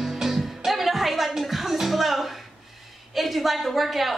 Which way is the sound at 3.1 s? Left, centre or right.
Centre.